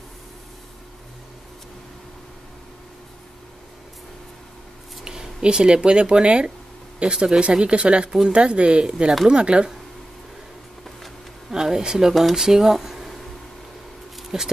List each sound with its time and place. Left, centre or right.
5.0 s speech: centre
11.5 s speech: centre
12.1 s speech: centre
14.3 s speech: centre